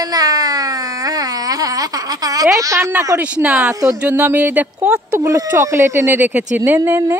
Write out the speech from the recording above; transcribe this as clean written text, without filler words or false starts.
না। এই কান্না করিস না, তোর জন্য আমি এই দেখ কতগুলো চকলেট এনে রেখেছি, নে নে নে।